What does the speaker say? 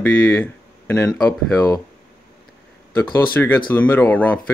Be in an uphill. The closer you get to the middle, around